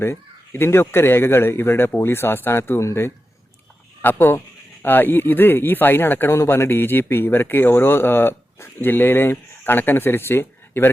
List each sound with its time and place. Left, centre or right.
0.0 s speech: left